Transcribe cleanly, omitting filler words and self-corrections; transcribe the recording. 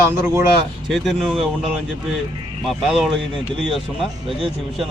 అందరూ కూడా చైతన్యంగా ఉండాలని చెప్పి మా పేదవాళ్ళకి నేను తెలియజేస్తున్నా. దయచేసి ఈ విషయాన్ని.